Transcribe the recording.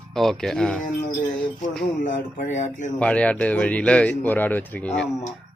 Okay. என்னுடைய எப்பொழுதும் உள்ள ஆடு, பழைய ஆட்டுல. பழைய ஆட்டு வழியில் ஒரு ஆடு வச்சுருக்கீங்க. ஆமாம்.